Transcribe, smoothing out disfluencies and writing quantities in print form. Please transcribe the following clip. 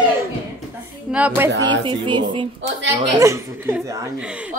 No, pues sí. O sea que son sus 15 años.